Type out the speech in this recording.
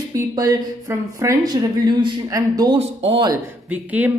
People from French Revolution, and those all became